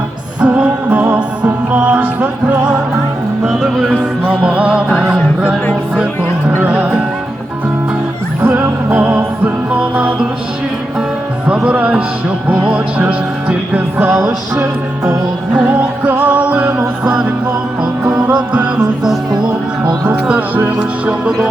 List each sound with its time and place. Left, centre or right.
0.4 s music: right
3.6 s music: centre
4.3 s music: centre
6.7 s music: centre
8.4 s music: right
11.5 s music: centre
14.2 s music: right
15.5 s music: centre
18.5 s music: centre
20.6 s music: right